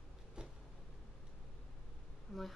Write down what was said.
I'm like,